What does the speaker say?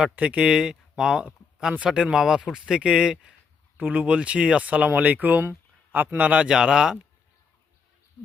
থেকে কানসাটের মাওয়া ফুডস থেকে টুলু বলছি। আসসালামু আলাইকুম। আপনারা যারা